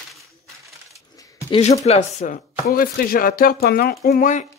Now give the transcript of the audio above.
Et je place au réfrigérateur pendant au moins